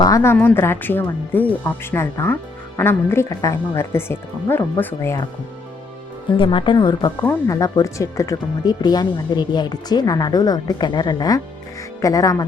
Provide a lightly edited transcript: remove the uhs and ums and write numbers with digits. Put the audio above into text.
பாதாமும் திராட்சையும் வந்து ஆப்ஷனல் தான். ஆனால் முந்திரி கட்டாயமாக வறுத்து சேர்த்துக்கோங்க, ரொம்ப சுவையாக இருக்கும். இங்கே மட்டன் ஒரு பக்கம் நல்லா பொரித்து எடுத்துகிட்டு இருக்கும் போதே பிரியாணி வந்து ரெடி ஆகிடுச்சு. நான் நடுவில் வந்து கிளறலை, கிளறாமல்.